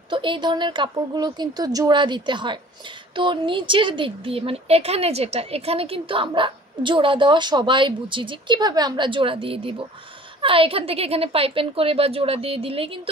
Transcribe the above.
তো এই ধরনের কাপড়গুলো কিন্তু জোড়া দিতে হয়। তো নিচের দিক দিয়ে মানে এখানে যেটা, এখানে কিন্তু আমরা জোড়া দেওয়া সবাই বুঝি যে কিভাবে আমরা জোড়া দিয়ে দিব। আর এখান থেকে এখানে পাইপেন করে বা জোড়া দিয়ে দিলে কিন্তু।